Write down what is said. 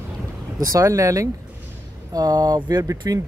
The soil nailing, where between